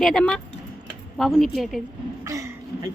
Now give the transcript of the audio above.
లేదమ్మా బాబు, నీ ప్లేట్ ఏది?